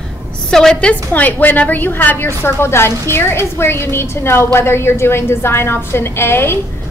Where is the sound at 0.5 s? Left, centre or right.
Centre.